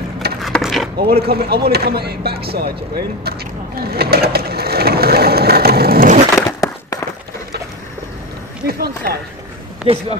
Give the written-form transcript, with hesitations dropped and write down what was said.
I want to come at it backside, you know what I mean? Do front side. Yes,